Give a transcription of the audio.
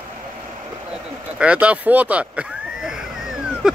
Это фото.